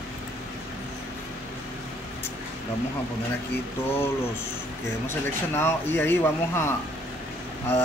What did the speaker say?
Vamos a poner aquí todos los que hemos seleccionado y ahí vamos a